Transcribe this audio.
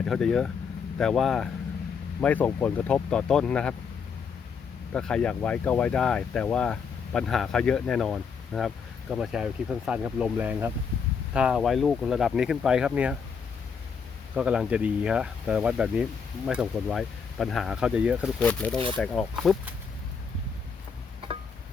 เขาจะเยอะ แต่ว่า ไม่ส่งผลกระทบต่อต้นนะครับ ถ้าใครอยากไว้ก็ไว้ได้ แต่ว่าปัญหาเขาเยอะแน่นอนนะครับ ก็มาแชร์คลิปสั้นๆครับลมแรงครับ ถ้าไว้ลูกระดับนี้ขึ้นไปครับเนี่ย ก็กำลังจะดีฮะแต่วัดแบบนี้ไม่ส่งผลไว้ปัญหาเขาจะเยอะครับทุกคนเราต้องมาแต่งออกปุ๊บ